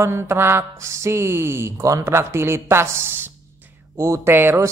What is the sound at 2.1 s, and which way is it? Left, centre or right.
Mantra, right.